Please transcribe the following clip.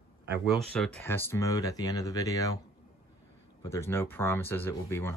I will show test mode at the end of the video, but there's no promises it will be